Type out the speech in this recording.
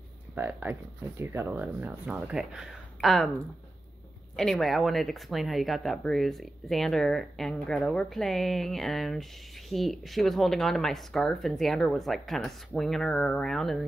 But I do gotta let him know it's not okay. Anyway, I wanted to explain how you got that bruise. Xander and Greta were playing, and she was holding on to my scarf, and Xander was like kind of swinging her around, and